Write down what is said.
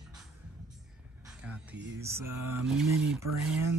Got these mini brands.